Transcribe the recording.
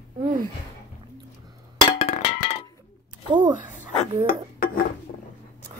Oh, so good.